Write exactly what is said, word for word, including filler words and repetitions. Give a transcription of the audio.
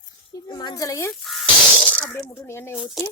மஞ்சளையும் அப்படியே முட்டு எண்ணெயை ஊற்றி.